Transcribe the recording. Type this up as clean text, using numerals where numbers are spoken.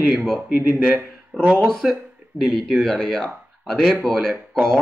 ചെയ്യുമ്പോൾ ഇതിന്റെ rose delete ചെയ്ത് കളയുക, അതേപോലെ.